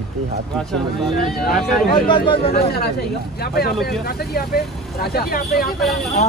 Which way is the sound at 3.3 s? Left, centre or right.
Left.